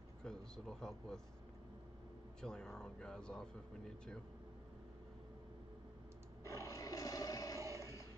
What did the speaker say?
Because it'll help with killing our own guys off if we need to.